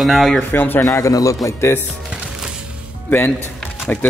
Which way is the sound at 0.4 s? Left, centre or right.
Left.